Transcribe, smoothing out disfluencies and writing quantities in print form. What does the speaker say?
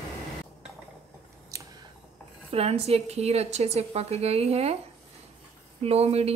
Friends, ये खीर अच्छे से पक गई है। लो मीडियम।